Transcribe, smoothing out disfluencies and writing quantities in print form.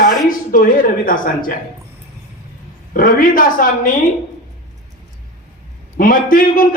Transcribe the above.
40 दोहे रविदासांचे आहेत. रविदासांनी मध्ययुगीन.